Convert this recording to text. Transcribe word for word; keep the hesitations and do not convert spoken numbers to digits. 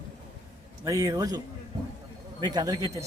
మరి ఈరోజు మీకు అందరికీ తెలిసి.